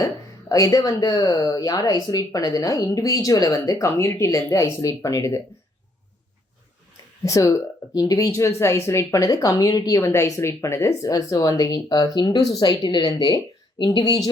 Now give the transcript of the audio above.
எதை வந்து யாரை ஐசோலேட் பண்ணுதுன்னா, இண்டிவிஜுவலை வந்து கம்யூனிட்டிலேருந்து ஐசோலேட் பண்ணிடுது. ஸோ இண்டிவிஜுவல்ஸை ஐசோலேட் பண்ணுது, கம்யூனிட்டியை வந்து ஐசோலேட் பண்ணுது. ஸோ அந்த ஹிந்து சொசைட்டிலிருந்தே இண்டிவிஜுவல்.